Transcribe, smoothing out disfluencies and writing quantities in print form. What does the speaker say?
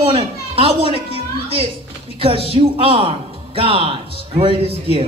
I want to give you this because you are God's greatest gift.